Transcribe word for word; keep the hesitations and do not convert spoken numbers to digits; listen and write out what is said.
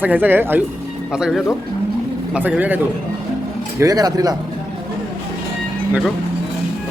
मासा घ्यायचा काय आयु? मासा घेऊया तो? मासा घेऊया काय तो? घेऊया काय रात्रीला? नको.